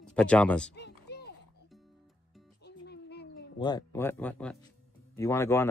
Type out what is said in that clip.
Pajamas. What? You want to go on